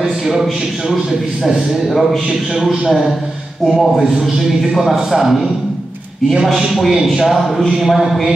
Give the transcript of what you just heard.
Robi się przeróżne biznesy, robi się przeróżne umowy z różnymi wykonawcami i nie ma się pojęcia, ludzie nie mają pojęcia.